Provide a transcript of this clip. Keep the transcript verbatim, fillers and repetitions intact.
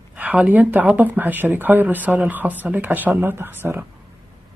حاليا تعاطف مع الشريك، هاي الرسالة الخاصة لك عشان لا تخسره.